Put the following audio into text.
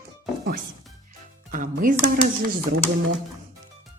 Ось. А ми зараз же зробимо.